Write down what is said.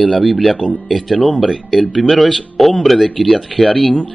En la Biblia con este nombre. El primero es hombre de Kiriat Jearim.